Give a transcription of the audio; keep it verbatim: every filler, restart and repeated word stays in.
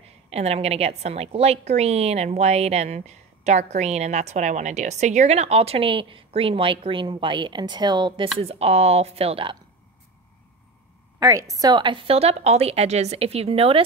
And then I'm gonna get some like light green and white and dark green, and that's what I wanna do. So you're gonna alternate green, white, green, white until this is all filled up. All right, so I filled up all the edges. If you've noticed,